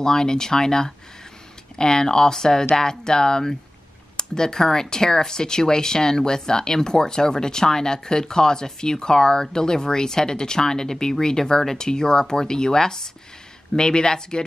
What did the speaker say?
Line in China, and also that the current tariff situation with imports over to China could cause a few car deliveries headed to China to be rediverted to Europe or the U.S. Maybe that's good.